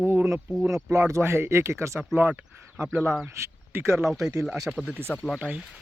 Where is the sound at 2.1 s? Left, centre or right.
Right.